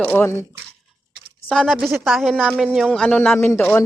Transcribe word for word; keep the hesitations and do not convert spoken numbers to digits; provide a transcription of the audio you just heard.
Doon. Sana bisitahin namin yung ano namin doon.